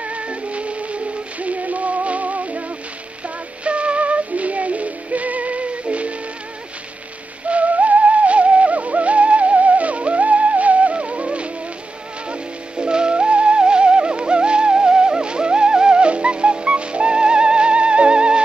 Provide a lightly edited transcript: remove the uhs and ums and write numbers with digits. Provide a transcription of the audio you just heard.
Czemuż nie mogę Staszka zmienić siebie?